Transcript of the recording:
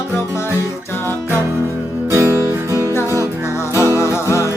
เราไปจากกัน ได้